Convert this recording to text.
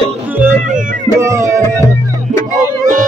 Aldırma.